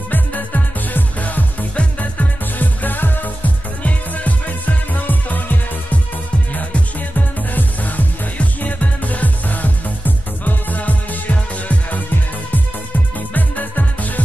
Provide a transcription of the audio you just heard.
Będę tańczył, grał i będę tańczył, grał. Nie chcesz być ze mną, to nie. Ja już nie będę sam, ja już nie będę sam, bo cały świat czeka mnie. I będę tańczył.